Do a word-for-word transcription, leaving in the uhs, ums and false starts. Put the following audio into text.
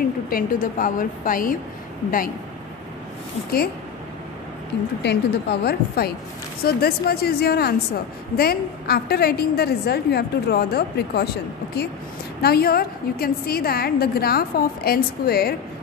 Into ten to the power five dyne. Okay, into ten to the power five. So this much is your answer. Then after writing the result, you have to draw the precaution. Okay, now here you can see that the graph of L square.